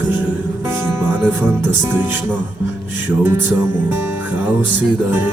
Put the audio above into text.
Скажи, хіба не фантастично, що у цьому хаосі доріг?